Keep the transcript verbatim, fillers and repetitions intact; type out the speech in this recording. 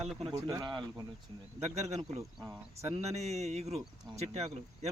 అల్లుకొని వచ్చిందా? బుట్టలో అల్లుకొని వచ్చింది. దగ్గర గనుపులు, ఆ, సన్నని ఇగురు, చిట్టి ఆకులు.